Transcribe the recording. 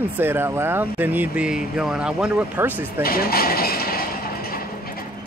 Say it out loud, then you'd be going, I wonder what Percy's thinking.